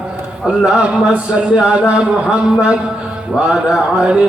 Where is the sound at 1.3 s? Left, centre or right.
Centre.